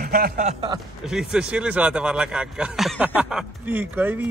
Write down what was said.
Liz e Shirley sono andate a fare la cacca. Piccola, hai visto?